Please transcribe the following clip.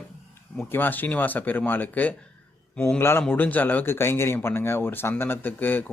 முக்கியமாக ஸ்ரீனிவாச பெருமாளுக்கு உங்களால் முடிஞ்ச அளவுக்கு கைங்கரியம் பண்ணுங்கள். ஒரு சந்தனத்துக்கு,